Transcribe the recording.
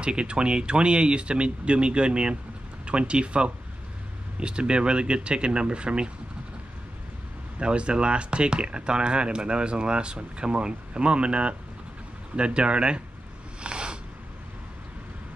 Ticket 28. 28 used to do me good, man. 24. Used to be a really good ticket number for me. That was the last ticket. I thought I had it, but that was the last one. Come on. Come on, Manat. The dirty.